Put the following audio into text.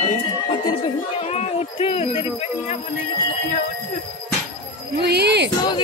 तेरी बहिया उठ, तेरी बहिया बनेगी, बहिया उठ। मुही।